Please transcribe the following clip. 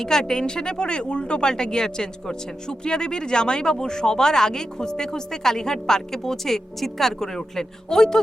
টেনশনে পড়ে উল্টো পাল্টা গিয়ার চেঞ্জ করছেন। সুপ্রিয়া দেবীর জামাইবাবু সবার আগে খুঁজতে খুঁজতে কালীঘাট পার্কে পৌঁছে চিৎকার করে উঠলেন, ওই তো।